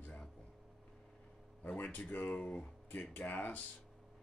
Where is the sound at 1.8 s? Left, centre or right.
Left.